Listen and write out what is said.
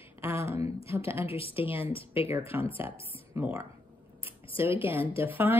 Help to understand bigger concepts more. So again, define.